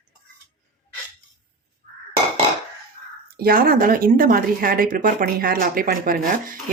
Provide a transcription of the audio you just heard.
யாராக இருந்தாலும் இந்த மாதிரி hair dye prepare பண்ணி ஹேரில் அப்ளை பண்ணி பாருங்கள்.